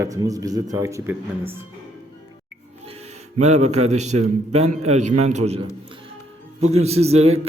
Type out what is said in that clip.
Şartımız bizi takip etmeniz. Merhaba kardeşlerim, ben Ercüment Hoca. Bugün sizlere